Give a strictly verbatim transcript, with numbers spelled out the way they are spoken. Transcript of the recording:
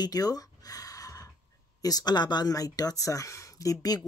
Video is all about my daughter, the big.